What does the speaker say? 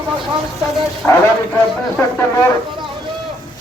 আগামী 24 সেপ্টেম্বর।